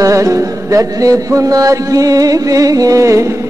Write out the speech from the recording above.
Dertli pınar gibi.